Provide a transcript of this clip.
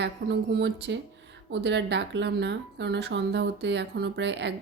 এখনও ঘুমোচ্ছে, ওদের আর ডাকলাম না, কেননা সন্ধ্যা হতে এখনও প্রায় 1